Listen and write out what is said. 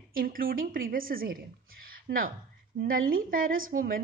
including previous cesarean. Now, nulliparous women